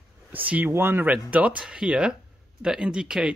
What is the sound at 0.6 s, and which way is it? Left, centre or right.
Speech, right.